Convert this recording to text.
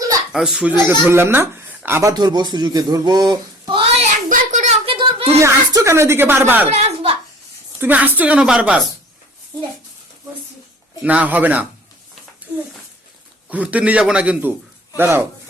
আর সুজুকে ধরলাম না, আবার ধরবো, সুজুকে ধরবো। ওই একবার করে ওকে ধরবে। তুমি আসছো কেন এদিকে বারবার? করে আসবা। তুমি আসছো কেন বারবার? নে, বসি। না, হবে না, ঘুরতে নিয়ে যাবো না কিন্তু, দাঁড়াও।